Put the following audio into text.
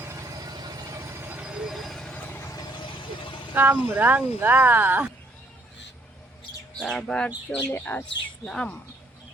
কামরাঙ্গা। আবার চলে আসলাম।